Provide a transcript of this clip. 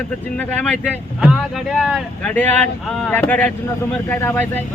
चिन्ह काय माहितीये? हा, घड्याळ. घड्याळ. या घड्याळ चिन्हासमोर काय दाबायचं आहे?